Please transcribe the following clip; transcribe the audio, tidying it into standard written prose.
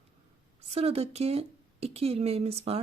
Sıradaki iki ilmeğimiz var.